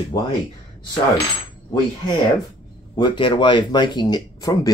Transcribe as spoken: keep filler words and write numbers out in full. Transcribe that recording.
Way. So we have worked out a way of making from